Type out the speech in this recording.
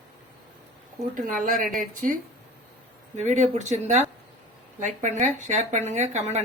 கூட்டு நல்லா ரெடி ஆயிடுச்சு. இந்த வீடியோ பிடிச்சிருந்தா லைக் பண்ணுங்கள், ஷேர் பண்ணுங்கள், கமெண்ட்.